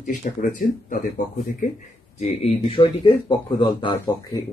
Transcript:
চেষ্টা করেছেন তাদের পক্ষ থেকে যে এই বিষয়টিকে পক্ষদল তার পক্ষে।